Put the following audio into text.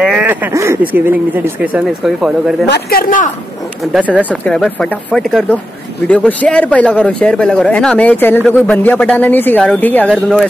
इसकी भी लिंक नीचे डिस्क्रिप्शन में, इसको भी फॉलो कर देना। मत करना। 10,000 सब्सक्राइबर फटाफट कर दो। वीडियो को शेयर पहला करो, शेयर पहला करो, है ना। मैं ये चैनल पे कोई बंदियां पटाना नहीं सिखा रहा हूँ, ठीक है। अगर तुम लोग।